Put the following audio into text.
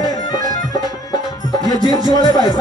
ये जींस वाले भाई।